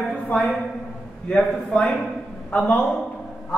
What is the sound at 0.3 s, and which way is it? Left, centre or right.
Speech, left.